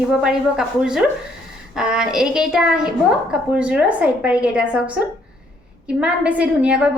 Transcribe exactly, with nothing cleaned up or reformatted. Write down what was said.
পাৰিব কাপোৰযোৰ। এইকেইটা আহিব কাপোৰযোৰৰ চাইড পাৰিকেইটা, চাওকচোন কিমান বেছি ধুনীয়াকৈ।